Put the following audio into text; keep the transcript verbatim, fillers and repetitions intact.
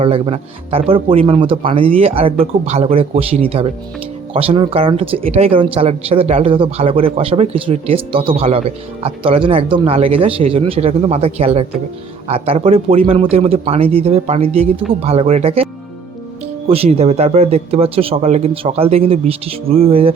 লাগবে না। তারপরে পরিমাণ মতো পানি দিয়ে আরেকবার খুব ভালো করে কষিয়ে নিতে হবে। কষানোর কারণটা হচ্ছে এটাই, কারণ চালের সাথে ডালটা যত ভালো করে কষাবে খিচুড়ির টেস্ট তত ভালো হবে, আর তলা যেন একদম না লেগে যায় সেই জন্য সেটা কিন্তু মাথায় খেয়াল রাখতে হবে। আর তারপরে পরিমাণ মতো এর মধ্যে পানি দিতে হবে। পানি দিয়ে কিন্তু খুব ভালো করে এটাকে কষিয়ে নিতে হবে। তারপরে দেখতে পাচ্ছ সকালে কিন্তু সকাল থেকে কিন্তু বৃষ্টি শুরুই হয়ে যায়।